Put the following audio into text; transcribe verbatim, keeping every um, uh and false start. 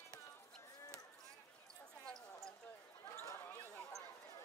但是还有什么蓝队，就很想打。